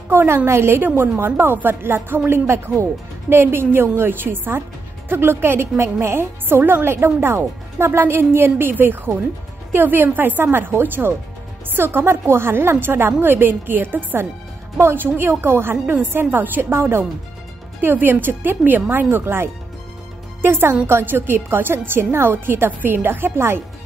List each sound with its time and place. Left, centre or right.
0.1 s a woman's voice: right